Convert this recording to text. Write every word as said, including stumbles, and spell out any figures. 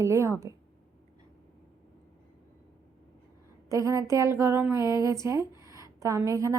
নিলেই হবে। তো এখানে তেল গরম হয়ে গেছে। তো আমি এখানে।